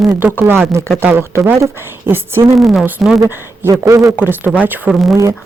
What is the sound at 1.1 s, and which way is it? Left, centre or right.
Speech, right.